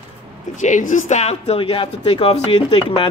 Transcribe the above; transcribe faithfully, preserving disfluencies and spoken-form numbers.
To change the starter, you have to take off the intake manifold.